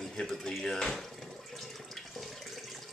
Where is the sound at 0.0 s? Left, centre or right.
Centre.